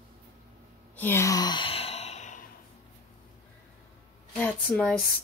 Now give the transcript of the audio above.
Yeah. That's my